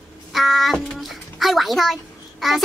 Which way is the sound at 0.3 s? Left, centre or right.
Centre.